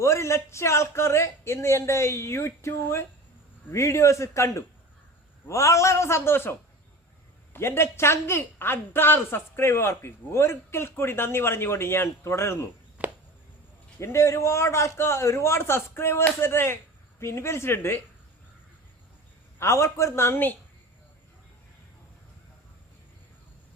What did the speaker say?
1 ലക്ഷം ആൾക്കാർ ഇന്ന് എന്റെ യൂട്യൂബ് വീഡിയോസ് കണ്ടു. വളരെ സന്തോഷം. എന്റെ ചങ്ക് അഡാറ് സബ്സ്ക്രൈബർക്ക് ഒരിക്കൽ കൂടി നന്ദി പറഞ്ഞുകൊണ്ട് ഞാൻ തുടരുന്നു. എന്റെ ഒരുപാട് ആൾക്കാർ, ഒരുപാട് സബ്സ്ക്രൈബേഴ്സ് എന്നെ പിൻവലിച്ചിട്ടുണ്ട്. അവർക്കൊരു നന്ദി.